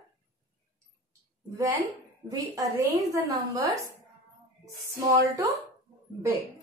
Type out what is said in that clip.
When we arrange the numbers small to big.